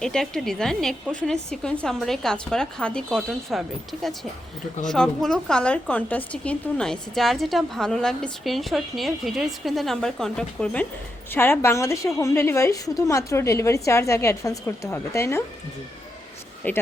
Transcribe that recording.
এটা একটা ডিজাইন, নেক পোর্শনের সিকোয়েন্স আমরা কাজ করা, খাদি কটন ফ্যাব্রিক, ঠিক আছে? সবগুলো কালার কন্ট্রাস্টই কিন্তু নাইস। যার যেটা ভালো লাগবে স্ক্রিনশট নিয়ে ভিডিওর স্ক্রিনে নাম্বার কন্ট্যাক্ট করবেন। সারা বাংলাদেশে হোম ডেলিভারি, শুধুমাত্র ডেলিভারি চার্জ আগে অ্যাডভান্স করতে হবে, তাই না? জি। এটা।